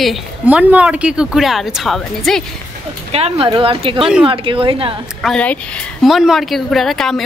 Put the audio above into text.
मनमा अड्केको कुराहरू छ भने चाहिँ कामहरू अड्केको, मनमा अड्केको होइन। राइट, मनमा अड्केको कुरा र काम।